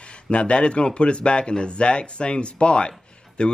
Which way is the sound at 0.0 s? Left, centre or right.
Left.